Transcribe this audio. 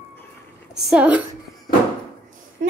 So.